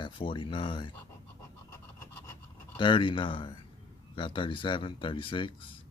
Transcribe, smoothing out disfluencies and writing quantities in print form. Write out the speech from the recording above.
At 49. 39. Got 37, 36.